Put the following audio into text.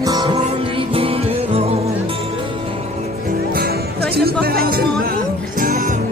So it's a perfect morning.